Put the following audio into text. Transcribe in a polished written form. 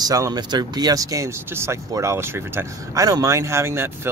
Sell them if they're BS games, just like $4, 3 for 10. I don't mind having that.